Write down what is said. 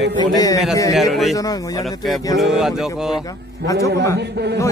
College mate asile aru dei. Odokké bulu ajjoko. Ajjoko ma. No.